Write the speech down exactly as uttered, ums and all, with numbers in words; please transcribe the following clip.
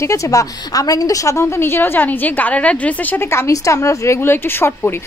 ঠিক আছে? বা আমরা কিন্তু সাধারণত নিজেরাও জানি যে গারারা ড্রেসের সাথে কামিজটা আমরা রেগুলার একটু শর্ট পরি।